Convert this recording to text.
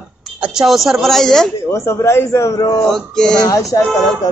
अच्छा वो सरप्राइज है, वो सरप्राइज है ब्रो। ओके। आज शायद कलर।